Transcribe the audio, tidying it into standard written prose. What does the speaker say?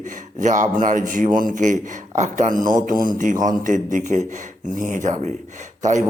যা আপনার জীবনকে একটা নতুন দিগন্তের দিকে নিয়ে যাবে। তাই।